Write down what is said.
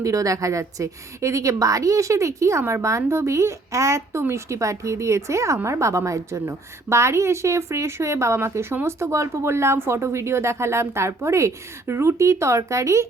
মন্দিরও দেখা যাচ্ছে। এদিকে বাড়ি এসে দেখি আমার বান্ধবী এত মিষ্টি পাঠিয়ে দিয়েছে আমার বাবা মায়ের জন্য। বাড়ি এসে ফ্রেশ হয়ে বাবা মাকে সমস্ত গল্প বললাম, ফটো ভিডিও দেখালাম, তারপরে রুটি তরকারি।